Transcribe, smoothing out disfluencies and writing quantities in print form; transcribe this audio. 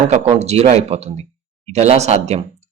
Account zero అయిపోతుంది. ఇదెలా సాధ్యం?